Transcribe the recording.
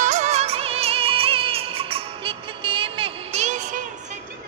में लिख के मेहंदी से सजना।